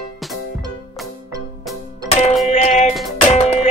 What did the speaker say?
Red.